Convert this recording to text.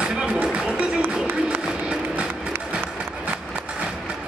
背番号66。